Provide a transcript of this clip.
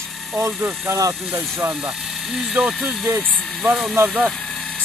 Oldu kanaatindayım şu anda. %30 bir eksiklik var. Onlar da.